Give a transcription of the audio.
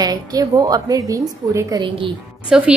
कि वो अपने ड्रीम्स पूरे करेंगी। सोफिया।